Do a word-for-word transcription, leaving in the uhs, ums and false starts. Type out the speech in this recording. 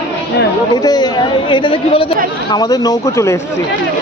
এটা এটাতে কি বলে, আমাদের নৌকো চলে এসেছে।